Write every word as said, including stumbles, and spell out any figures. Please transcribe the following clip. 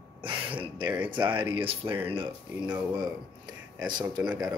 Their anxiety is flaring up. You know, uh, that's something I gotta